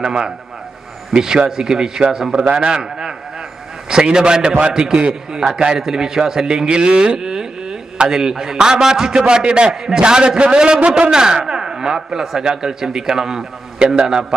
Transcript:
പ്രധാനമാണ്. വിശ്വാസിക്ക് വിശ്വാസം പ്രധാനമാണ്. സൈനബാന്റെ പാർട്ടിക്ക് അക്കാര്യത്തിൽ വിശ്വാസമില്ലെങ്കിൽ അതിൽ ആ മാർക്സിസ്റ്റ് പാർട്ടിയുടെ ജാഥക്ക് നീളം കൂട്ടുന്ന മാപ്പിള സഖാക്കൾ ചിന്തിക്കണം, എന്താണ് ആ